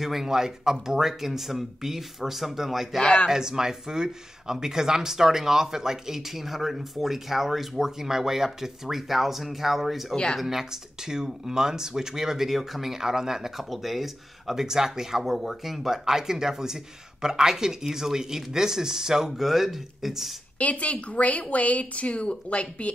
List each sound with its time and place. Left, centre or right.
0.0 s speech: centre
3.0 s speech: left
3.3 s speech: centre
20.5 s speech: left